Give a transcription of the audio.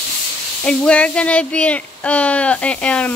And we're gonna be an animal.